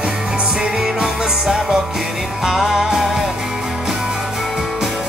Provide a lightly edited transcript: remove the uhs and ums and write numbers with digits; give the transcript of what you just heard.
And sitting on the sidewalk getting high.